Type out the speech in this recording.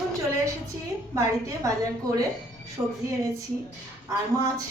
চলে এসেছি বাড়িতে, বাজার করে সবজি এনেছি আর মাছ।